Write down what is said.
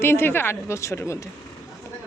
3 থেকে 8 বছরের মধ্যে।